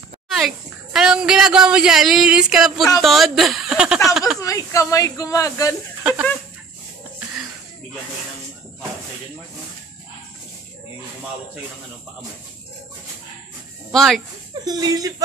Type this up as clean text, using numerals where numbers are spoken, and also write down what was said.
Mark, anong ginagawa mo dyan? Lilinis ka ng puntod? Tapos may kamay gumagan. Bigyan mo yun ng hawak sa'yo dyan, Mark. No? Yung humawak sa'yo ng ano, paa mo. Mark. Lilipad.